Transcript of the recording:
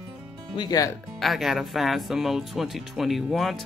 I gotta find some more 2021.